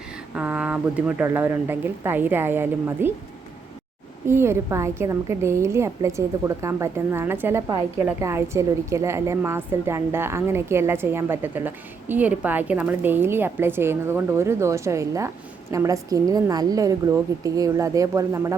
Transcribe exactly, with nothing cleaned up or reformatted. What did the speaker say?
ബുദ്ധിമുട്ടുള്ളവരുണ്ടെങ്കിൽ തൈരായാലും മതി. ഈ ഒരു പായ്ക്ക് നമുക്ക് ഡെയിലി അപ്ലൈ ചെയ്ത് കൊടുക്കാൻ പറ്റുന്നതാണ്. ചില പായ്ക്കുകളൊക്കെ ആഴ്ചയിൽ ഒരിക്കൽ അല്ലെങ്കിൽ മാസത്തിൽ രണ്ട് അങ്ങനെയൊക്കെയല്ല ചെയ്യാൻ പറ്റത്തുള്ളൂ. ഈ ഒരു പായ്ക്ക് നമ്മൾ ഡെയിലി അപ്ലൈ ചെയ്യുന്നത് കൊണ്ട് ഒരു ദോഷവുമില്ല. നമ്മുടെ സ്കിന്നിന് നല്ലൊരു ഗ്ലോ കിട്ടുകയുള്ളൂ. അതേപോലെ നമ്മുടെ.